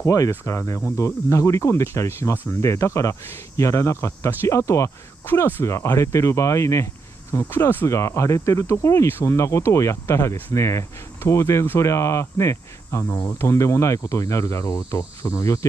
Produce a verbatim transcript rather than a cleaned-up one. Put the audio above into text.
怖いですからね、本当殴り込んできたりしますんで、だからやらなかったし、あとはクラスが荒れてる場合ね、そのクラスが荒れてるところにそんなことをやったらですね、当然そりゃね、あの、とんでもないことになるだろうと、その余計